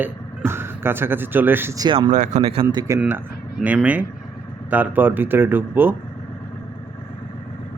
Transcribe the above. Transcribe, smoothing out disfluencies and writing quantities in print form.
কাছাকাছি চলে এসেছি আমরা। এখন এখান থেকে নেমে তারপর ভিতরে ঢুকবো।